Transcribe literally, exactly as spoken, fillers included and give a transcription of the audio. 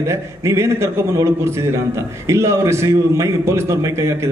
ನೀವೇನು ಕರ್ಕೊಂಬಂದು ಒಳಗೆ ಕೂರಿಸಿದೀರಾ ಅಂತ. ಇಲ್ಲ, ಅವ್ರು ಸಿ ಮೈ ಪೊಲೀಸ್ನವ್ರು ಮೈ ಕೈ ಹಾಕಿದ್ದಾರೆ.